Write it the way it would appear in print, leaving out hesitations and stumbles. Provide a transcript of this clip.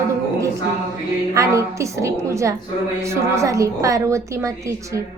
धुवून घेतली आणि तिसरी पूजा सुरू झाली पार्वती मातेची.